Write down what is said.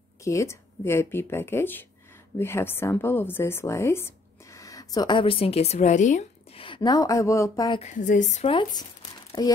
Kit VIP package. We have sample of this lace. So everything is ready. Now I will pack these threads.